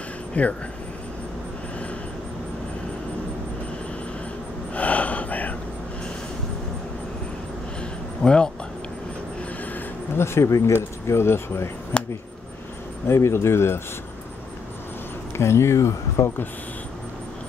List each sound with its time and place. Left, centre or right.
0.3 s speech: left
4.7 s gasp: left
8.2 s speech: centre
10.1 s speech: left
13.1 s speech: left
15.3 s speech: left